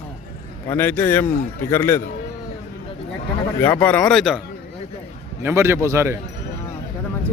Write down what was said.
పని అయితే ఏం ఫికర్ లేదు. వ్యాపారమా రైతా? నెంబర్ చెప్పు ఒకసారి.